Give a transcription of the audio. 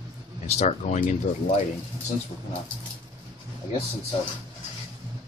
And start going into the lighting. Since we're gonna, I guess since I